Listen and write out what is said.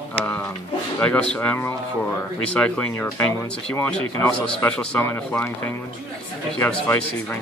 Daigusto Emerald for recycling your penguins. If you want to, you can also special summon a flying penguin if you have spicy rank